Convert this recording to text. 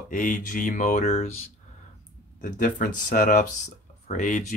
AG motors, the different setups for AG